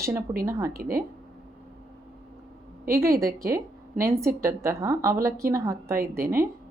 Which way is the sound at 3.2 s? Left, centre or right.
Centre.